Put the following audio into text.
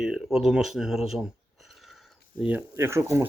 Водоносний горизонт є. Якщо комусь.